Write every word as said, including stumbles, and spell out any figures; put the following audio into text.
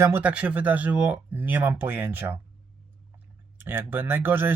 Czemu tak się wydarzyło? Nie mam pojęcia. Jakby najgorzej,